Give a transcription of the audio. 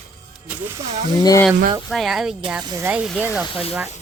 ને મારા પપ્પા આવી ગયા, આપણે જઈ ડેલો ખોલવા.